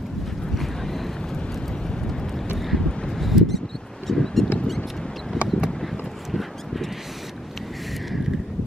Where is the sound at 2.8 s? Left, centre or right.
Centre.